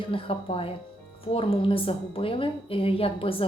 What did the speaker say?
Не хапає. Форму вони загубили, якби.